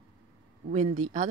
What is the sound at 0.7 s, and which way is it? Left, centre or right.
Speech, right.